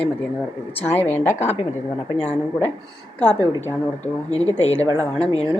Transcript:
മതിയെന്ന് പറഞ്ഞു. ചായ വേണ്ട, കാപ്പി മതിയെന്ന് പറഞ്ഞു. അപ്പോൾ ഞാനും കൂടെ കാപ്പി കുടിക്കാമെന്ന് ഓർത്തു. എനിക്ക് തേയില വെള്ളമാണ്, മീനുവിന്.